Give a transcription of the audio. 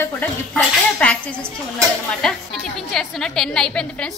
కూడా గిఫ్ట్లు అయితే ప్యాక్ చేసేస్తూ ఉన్నారనమాట. టిఫిన్ చేస్తున్నా, 10 అయిపోయింది ఫ్రెండ్స్.